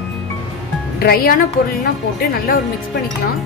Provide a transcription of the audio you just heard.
ட்ரையான பொருள்லாம் போட்டு நல்லா ஒரு மிக்ஸ் பண்ணிக்கலாம்.